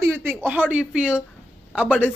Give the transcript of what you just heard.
Do you think, how do you feel about this?